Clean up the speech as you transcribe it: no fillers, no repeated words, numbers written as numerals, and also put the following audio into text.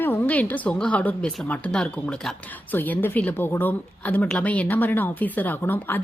உங்கள் இன்ட்ரெஸ்ட் உங்கள் hard work பேஸில் மட்டும்தான் இருக்கும் உங்களுக்கு. ஸோ எந்த ஃபீல்டில் போகணும், அது மட்டும் இல்லாமல் என்ன மாதிரியான ஆஃபீஸர் ஆகணும், அது.